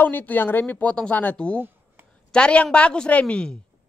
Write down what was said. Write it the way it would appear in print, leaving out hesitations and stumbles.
Itu yang Remi potong sana tuh. Cari yang bagus, Remi.